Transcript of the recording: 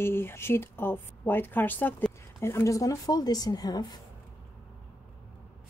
A sheet of white cardstock, and I'm just gonna fold this in half.